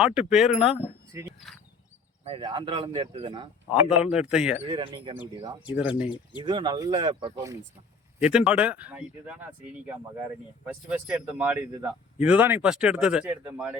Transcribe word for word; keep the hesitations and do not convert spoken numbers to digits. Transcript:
மாட்டு பேருனா? அண்ணா, இது ஆந்திரால இருந்து எடுத்ததுண்ணா. ஆந்திரால எடுத்தீங்க. இது ரன்னிங் கண்ணுக்குட்டி தான். இது ரன்னிங். இதுவும் நல்ல பர்ஃபார்மன்ஸ் தான். எத்தனை மாடு? ஆனா இதுதான் நான் ஸ்ரீனிகா மகாராணி ஃபர்ஸ்ட் ஃபர்ஸ்ட் எடுத்த மாடு இதுதான். இதுதான் நீங்க ஃபர்ஸ்ட் எடுத்தது. First எடுத்த மாடு.